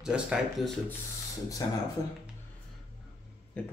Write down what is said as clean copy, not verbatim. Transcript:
Just type this, it's enough. It